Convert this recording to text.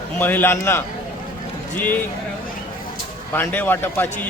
महिलांना जी भांडे वाटपाची.